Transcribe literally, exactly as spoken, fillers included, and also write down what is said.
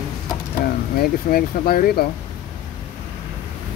Ayan, mekos-mekos na tayo rito.